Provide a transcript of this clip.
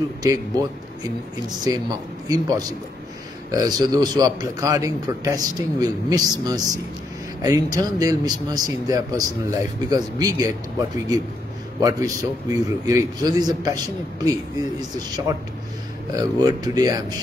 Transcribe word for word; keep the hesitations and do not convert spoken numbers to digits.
Take both in, in same mouth. Impossible. Uh, so those who are placarding, protesting will miss mercy. And in turn they'll miss mercy in their personal life, because we get what we give. What we sow, we reap. So this is a passionate plea. This is a short uh, word today I'm